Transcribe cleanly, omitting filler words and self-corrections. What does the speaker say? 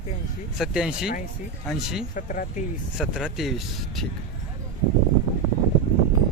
87. 87. 80. 80. 17 23. 17 23. ठीक.